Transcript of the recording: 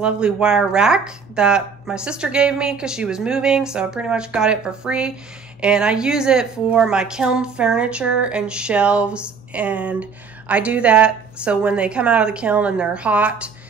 Lovely wire rack that my sister gave me because she was moving, so I pretty much got it for free. And I use it for my kiln furniture and shelves, and I do that so when they come out of the kiln and they're hot,